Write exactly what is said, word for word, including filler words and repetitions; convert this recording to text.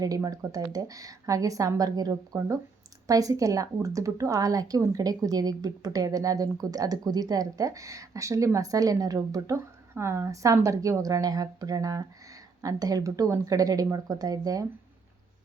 Ready ಮಾಡ್ಕೋತಾ ಇದ್ದೆ. ಹಾಗೆ ಸಾಂಬಾರಿಗೆ ರುಬ್ಕೊಂಡು ಪಾಯಸಕ್ಕೆಲ್ಲ ಹುರಿದ್ಬಿಟ್ಟು ಹಾಲು ಹಾಕಿ ಒಂದು ಕಡೆ ಕುದಿಯೋದಕ್ಕೆ ಬಿಟ್ಬಿಟ್ಟೆ ಅದನ್ನು. ಅದನ್ನು ಕುದಿ ಅದು ಕುದೀತಾ ಇರುತ್ತೆ. ಅಷ್ಟರಲ್ಲಿ ಮಸಾಲೆನ ರುಬ್ಬಿಟ್ಟು ಸಾಂಬಾರಿಗೆ ಒಗ್ಗರಣೆ ಹಾಕ್ಬಿಡೋಣ ಅಂತ ಹೇಳಿಬಿಟ್ಟು ಒಂದು ಕಡೆ ರೆಡಿ ಮಾಡ್ಕೋತಾ ಇದ್ದೆ.